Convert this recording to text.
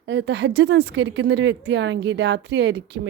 തഹജ്ജുദ് നിസ്കരിക്കുന്നൊരു വ്യക്തിയാണെങ്കിൽ രാത്രിയായിരിക്കും.